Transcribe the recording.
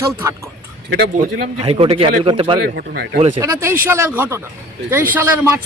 Third court. এটা বলছিলাম যে হাইকোর্টে কি অ্যাপিল করতে পারবে ঘটনা এটা? বলেছে। এটা 23 সালের ঘটনা, 23 সালের মার্চ।